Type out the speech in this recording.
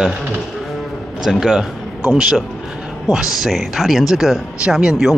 整个公设，哇塞，它连这个下面游泳。